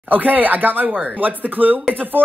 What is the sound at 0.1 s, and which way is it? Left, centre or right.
Speech, right.